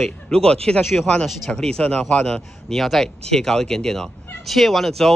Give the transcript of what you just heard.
如果切下去的话呢，是巧克力色的话呢，你要再切高一点点哦。切完了之后。